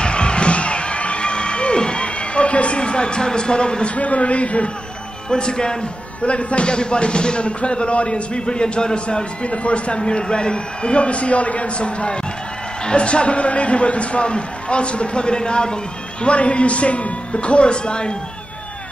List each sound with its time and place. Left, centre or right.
0.0 s music: left
3.9 s speech: left
5.3 s speech: left
6.2 s speech: left